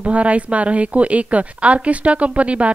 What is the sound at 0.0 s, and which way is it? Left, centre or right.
A woman's voice, right.